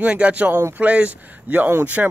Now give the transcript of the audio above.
You ain't got your own place, your own.